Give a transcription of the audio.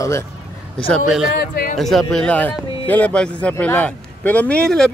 A ver, esa pelada, ¿qué le parece esa pelada? Pero mire,